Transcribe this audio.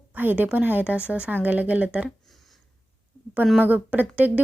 फायदे पण आहेत असं सांगायला गेलं तर. पण मग प्रत्येक.